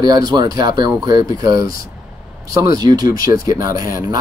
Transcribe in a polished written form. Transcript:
I just want to tap in real quick because some of this YouTube shit's getting out of hand, and